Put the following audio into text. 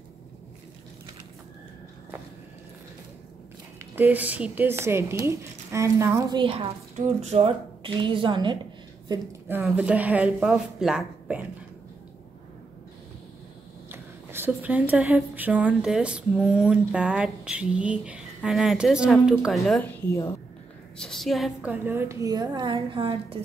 This sheet is ready, and now we have to draw trees on it with the help of black pen. So friends, I have drawn this moon, bat, tree, and I just have to color here. So see, I have colored here and had this.